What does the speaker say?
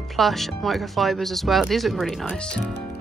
Plush microfibers as well. These look really nice.